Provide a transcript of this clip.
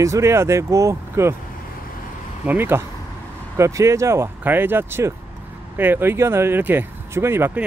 진술해야 되고, 그 뭡니까? 그 피해자와 가해자 측의 의견을 이렇게 주거니 받거니.